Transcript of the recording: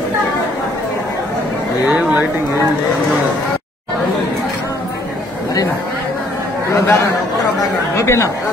ఏం లైటింగ్ ఏం. ఓకేనా?